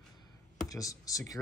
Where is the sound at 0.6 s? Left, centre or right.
Centre.